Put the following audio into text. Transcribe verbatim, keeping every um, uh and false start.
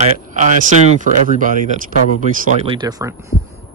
I, I assume for everybody that's probably slightly different.